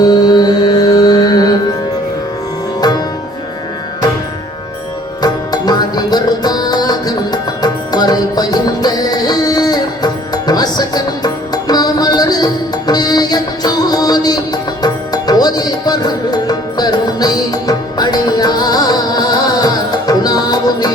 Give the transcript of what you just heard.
மாதிவர் பாகன் மறை பயின்ற வாசகன் மாமலர் மேயச்சோதி போதி பரம் கருணை அடியார் உணாவுமே.